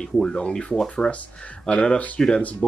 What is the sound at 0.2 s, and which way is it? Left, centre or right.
Speech, left.